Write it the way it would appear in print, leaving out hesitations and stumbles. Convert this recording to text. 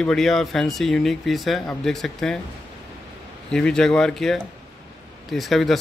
बढ़िया और fancy unique piece है, आप देख सकते हैं। ये भी जगवार की है, तो इसका भी 10।